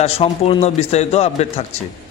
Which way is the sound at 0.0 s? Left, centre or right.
Left.